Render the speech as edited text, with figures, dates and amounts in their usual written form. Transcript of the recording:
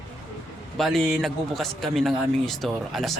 Bali, nagbubukas kami ng aming store alas